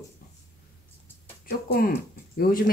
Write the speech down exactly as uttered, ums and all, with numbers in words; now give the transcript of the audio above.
조금 요즘에.